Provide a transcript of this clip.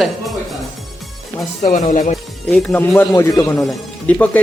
मस्त बनवलाय, एक नंबर मोजिटो बनवलाय दीपक.